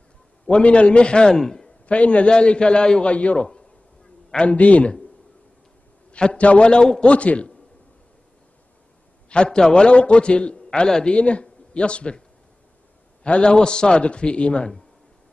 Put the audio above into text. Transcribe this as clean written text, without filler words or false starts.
ومن المحن، فإن ذلك لا يغيره عن دينه حتى ولو قتل، حتى ولو قتل على دينه يصبر. هذا هو الصادق في إيمانه.